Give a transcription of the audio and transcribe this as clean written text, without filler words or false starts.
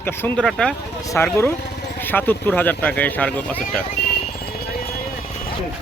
সুন্দর একটা ষাঁড় গরু, 77,000 টাকা এই ষাঁড় গরু বাছুরটা।